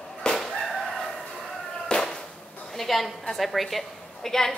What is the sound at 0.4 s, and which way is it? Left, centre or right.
Chicken, centre.